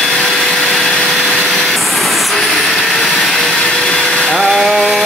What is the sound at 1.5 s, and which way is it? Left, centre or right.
Vehicle, centre.